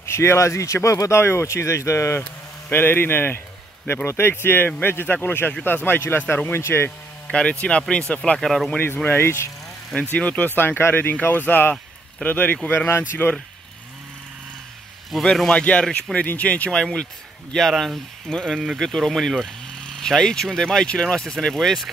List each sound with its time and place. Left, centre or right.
0.0 s speech: left
2.7 s speech: left
7.6 s speech: centre
8.4 s speech: centre
8.8 s speech: left
10.1 s speech: left
15.0 s speech: centre
15.4 s speech: centre